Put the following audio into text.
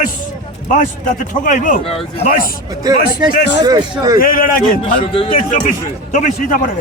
22 22 তাতে ঠকাইব। 22 22 23 এই বেড়া কি 23 24 24 ইটা পড়ে।